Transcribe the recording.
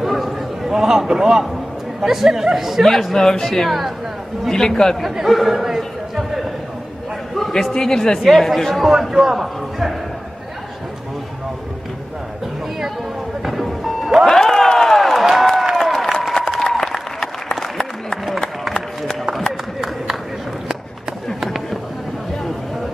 Нежно вообще, деликатно. Гостей нельзя сильно обижать. Нет.